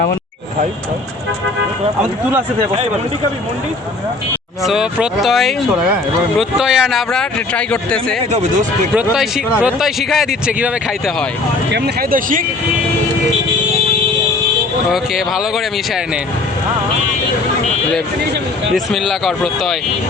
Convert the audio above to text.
আমাদের তুল আছে ভাইয়া, বসতে পারবে। সো প্রত্যয় আর আবরার ট্রাই করতেছে। প্রত্যয় শিখায় দিচ্ছে কিভাবে খাইতে হয়। কেমনে খাইতে হয় শিখ। ওকে, ভালো করে মিশায় নে। বিসমিল্লাহ কর প্রত্যয়।